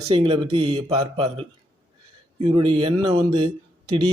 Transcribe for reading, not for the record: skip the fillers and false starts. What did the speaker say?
விஷயங்களை பற்றி பார்ப்பார்கள். இவருடைய எண்ணம் வந்து திடீர்.